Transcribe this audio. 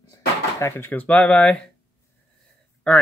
Package goes bye-bye.